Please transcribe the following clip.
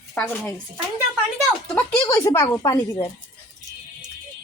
পাগল হয়ে গেছে। পানি দাও, পানি দাও। তোমার কি কইছে পাগল পানি দিবেন?